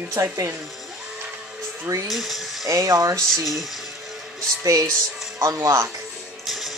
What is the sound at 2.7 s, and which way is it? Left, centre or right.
Speech, right.